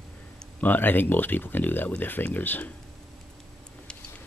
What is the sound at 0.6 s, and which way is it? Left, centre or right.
Speech, left.